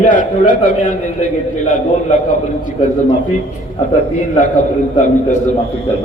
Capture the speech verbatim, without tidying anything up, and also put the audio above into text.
आठवड्यात आम्ही हा निर्णय घेतलेला, दोन लाखापर्यंतची कर्जमाफी, आता तीन लाखापर्यंत आम्ही कर्जमाफी करणार.